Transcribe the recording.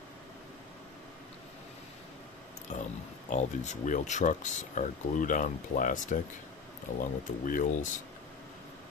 All these wheel trucks are glued on plastic along with the wheels.